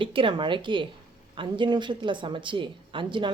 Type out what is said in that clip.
அடிக்கிற மழைக்கு 5 நிமிஷத்தில் சமைச்சு 5 நாள்.